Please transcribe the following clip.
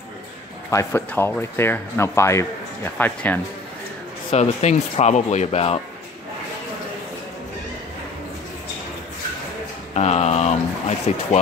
5 foot tall right there. No, 5, yeah, 5'10". So the thing's probably about, I'd say